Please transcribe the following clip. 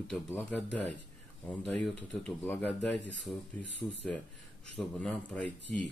Благодать. Он дает вот эту благодать и свое присутствие, чтобы нам пройти.